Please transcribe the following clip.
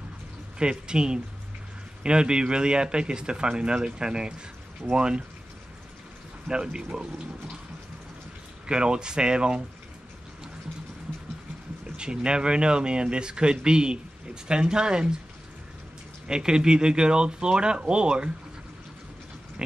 15. You know, it'd be really epic is to find another 10x. One. That would be, whoa. Good old 7. But you never know, man. This could be, it's 10 times. It could be the good old Florida, or it